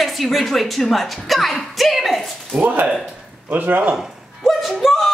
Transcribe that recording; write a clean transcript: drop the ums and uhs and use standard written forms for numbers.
Jesse Ridgway too much. God damn it! What? What's wrong? What's wrong?